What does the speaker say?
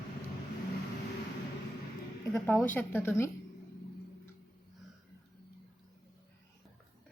इथं पाहू शकता तुम्ही.